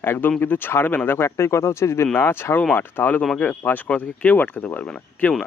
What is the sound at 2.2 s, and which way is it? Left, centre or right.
Speech, left.